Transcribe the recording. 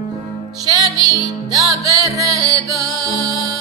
ჩემი დაბერება.